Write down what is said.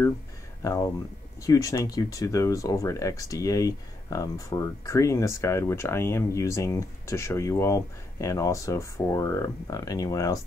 Huge thank you to those over at XDA for creating this guide, which I am using to show you all, and also for anyone else.